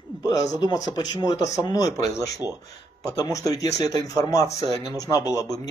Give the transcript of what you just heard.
Задуматься, почему это со мной произошло. Потому что ведь если эта информация не нужна была бы мне,